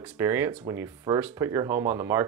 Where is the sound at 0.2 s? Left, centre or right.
Centre.